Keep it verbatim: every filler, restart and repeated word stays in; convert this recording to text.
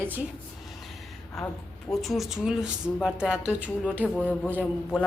আর প্রচুর চুল, এবার তো এত চুল ওঠে বোঝা বলা।